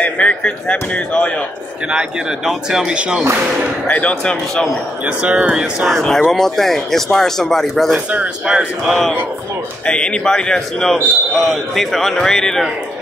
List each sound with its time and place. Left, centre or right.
0.0 s speech: left
1.9 s speech: centre
3.8 s a man's voice: centre
5.0 s speech: centre
5.8 s a man's voice: centre
8.5 s speech: centre
9.8 s a man's voice: centre